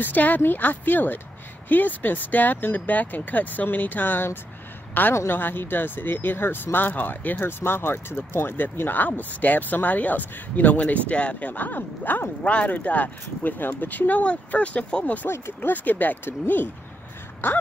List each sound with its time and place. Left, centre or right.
0.0 s speech: left
15.2 s speech: left
15.7 s speech: left